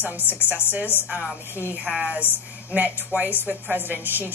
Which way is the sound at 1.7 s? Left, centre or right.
Right.